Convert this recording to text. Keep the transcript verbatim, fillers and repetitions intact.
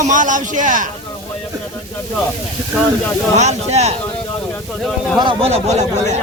માલ આવશે, માલ છે. બોલો બોલો બોલો બોલે.